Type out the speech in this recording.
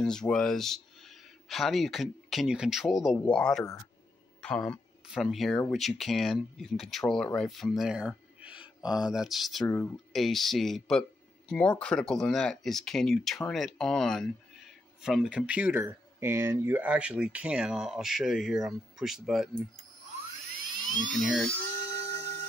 Was how do you can you control the water pump from here, which you can. You can control it right from there. That's through AC. But more critical than that is, can you turn it on from the computer? And you actually can. I'll show you here. I'm push the button. You can hear it.